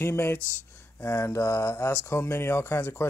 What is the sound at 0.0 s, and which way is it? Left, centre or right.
Speech, left.